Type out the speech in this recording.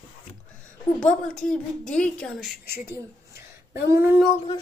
Bu bubble tea bir değil ki anasını satayım. Ben bunun ne olduğunu